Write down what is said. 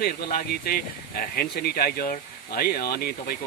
उनीहरूको लागि चाहिँ ह्यान्ड सेनिटाइजर है, अनि तपाईँको।